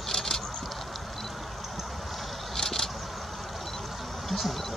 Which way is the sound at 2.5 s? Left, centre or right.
Centre.